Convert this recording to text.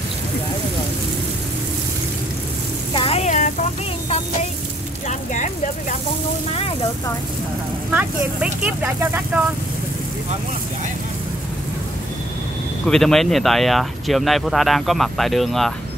Kệ con cứ yên tâm đi, làm rể không được làm con nuôi má được rồi. Má truyền bí kíp lại cho các con. Quý vị thân mến, hiện tại chiều hôm nay Phú Tha đang có mặt tại đường.